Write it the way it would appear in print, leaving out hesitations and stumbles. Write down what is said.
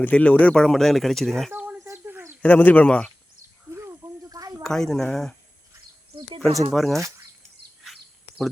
எனக்கு தெரியல, ஒரே ஒரு பழம் மட்டும் தான் எங்களுக்கு கிடைச்சிதுங்க. ஏதாவது முந்திரி பழமா? காய் தானே. ஃப்ரெண்ட்ஸ், இங்கே பாருங்கள். உங்களுக்கு.